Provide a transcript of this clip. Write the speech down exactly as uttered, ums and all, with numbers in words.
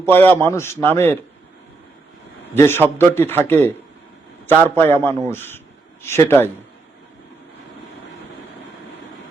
দুপায়া মানুষ নামের যে শব্দটি থাকে, চার পায়া মানুষ, সেটাই।